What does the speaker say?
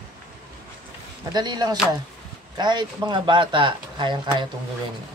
Madali lang siya. Kahit mga bata, kayang-kaya itong gawin.